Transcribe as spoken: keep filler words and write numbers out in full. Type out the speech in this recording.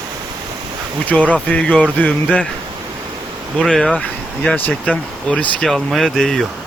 Bu coğrafyayı gördüğümde buraya gerçekten o riski almaya değiyor.